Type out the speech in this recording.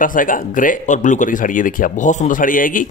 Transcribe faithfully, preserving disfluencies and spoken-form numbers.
आएगा, ग्रे और blue colour की साड़ी। ये देखिए आप, बहुत सुंदर साड़ी आएगी।